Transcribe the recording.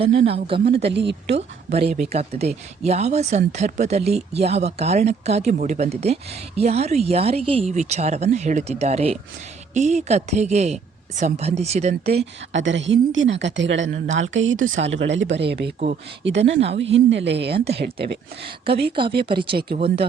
ನಾವು ಗಮನದಲ್ಲಿ ಇಟ್ಟು ಬರೆಯಬೇಕಾಗ್ತದೆ. ಯಾವ ಸಂದರ್ಭದಲ್ಲಿ ಯಾವ ಕಾರಣಕ್ಕಾಗಿ ಮೂಡಿಬಂದಿದೆ, ಯಾರು ಯಾರಿಗೆ ಈ ವಿಚಾರವನ್ನು ಹೇಳುತ್ತಿದ್ದಾರೆ, ಈ ಕಥೆಗೆ ಸಂಬಂಧಿಸಿದಂತೆ ಅದರ ಹಿಂದಿನ ಕಥೆಗಳನ್ನು ನಾಲ್ಕೈದು ಸಾಲುಗಳಲ್ಲಿ ಬರೆಯಬೇಕು. ಇದನ್ನು ನಾವು ಹಿನ್ನೆಲೆ ಅಂತ ಹೇಳ್ತೇವೆ. ಕವಿ ಕಾವ್ಯ ಪರಿಚಯಕ್ಕೆ ಒಂದು.